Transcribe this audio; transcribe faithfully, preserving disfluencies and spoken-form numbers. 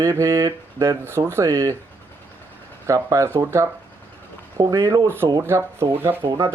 พี เด่น ศูนย์สี่ กับ แปดสิบ ครับ พรุ่งนี้รูดศูนย์ครับศูนย์ครับศูนย์น่า